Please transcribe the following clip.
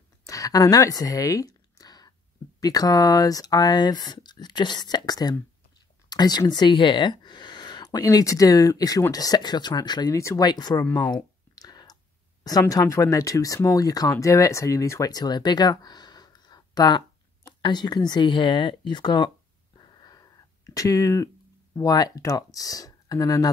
And I know it's a he because I've just sexed him. As you can see here, what you need to do if you want to sex your tarantula, you need to wait for a molt. Sometimes when they're too small, you can't do it, so you need to wait till they're bigger. But as you can see here, you've got two white dots and then another.